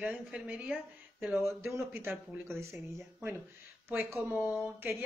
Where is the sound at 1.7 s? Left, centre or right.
Right.